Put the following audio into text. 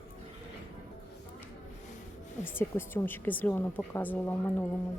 Ось ці костюмчики з льону показувала в минулому.